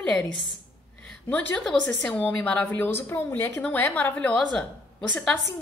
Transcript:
Mulheres. Não adianta você ser um homem maravilhoso para uma mulher que não é maravilhosa. Você está se